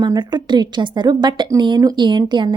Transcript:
అన్నట్టు ట్రీట్ చేస్తారు. బట్ నేను ఏంటి అన్నది.